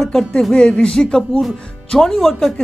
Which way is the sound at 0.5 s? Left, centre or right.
Centre.